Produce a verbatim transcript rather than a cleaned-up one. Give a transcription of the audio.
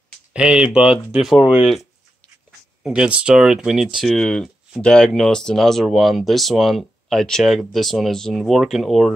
Hey, but before we get started, we need to diagnose another one. This one I checked, this one is in working order.